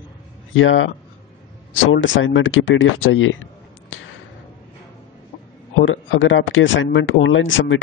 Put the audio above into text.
या solved assignment की PDF चाहिए। और अगर आपके assignment online submit.